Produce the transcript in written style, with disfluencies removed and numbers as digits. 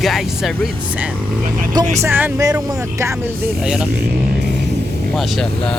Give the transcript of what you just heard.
Guys, sa Red Sand. Kung saan merong mga camel din. Ayan o. Mashallah.